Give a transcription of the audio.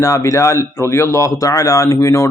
ബിലാൽ റളിയല്ലാഹു തആല അൻഹുവിനോട്.